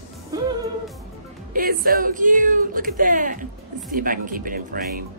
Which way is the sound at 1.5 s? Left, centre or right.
Right.